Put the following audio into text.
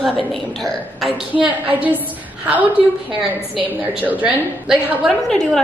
Haven't named her. I can't, I just, how do parents name their children? Like, what am I gonna do when